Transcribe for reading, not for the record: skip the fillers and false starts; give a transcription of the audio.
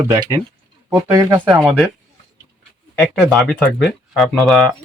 দেখেন, প্রত্যেকের কাছে আমাদের একটা দাবি থাকবে, আপনারা।